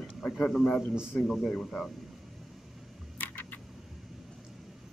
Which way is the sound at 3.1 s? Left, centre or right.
Left.